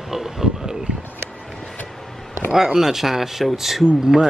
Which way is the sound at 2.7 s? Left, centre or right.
Centre.